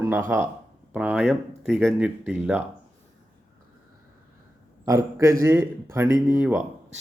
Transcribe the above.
പ്രായം തികഞ്ഞിട്ടില്ല. അർക്കജേ ഫണിനീവ.